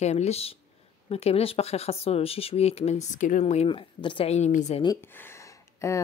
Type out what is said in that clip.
كاملش باقي خاصو شي شوية يكمل نص كيلو. المهم درت عيني ميزاني.